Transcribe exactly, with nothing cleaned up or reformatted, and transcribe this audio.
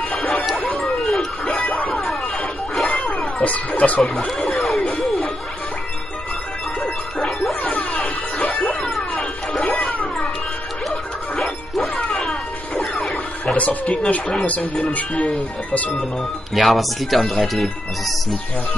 Das, das war gut. Ja, das auf Gegner springen ist irgendwie in einem Spiel etwas ungenau. Ja, aber es liegt ja am drei D. Also es liegt Ja.